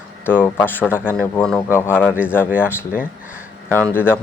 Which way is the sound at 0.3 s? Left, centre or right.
Centre.